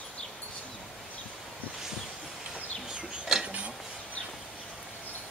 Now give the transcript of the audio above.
Switch the on and off.